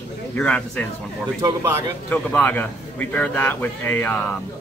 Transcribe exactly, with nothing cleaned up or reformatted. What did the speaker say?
You're gonna have to say this one for The me. Tocobaga. Tocobaga. We paired that with a um,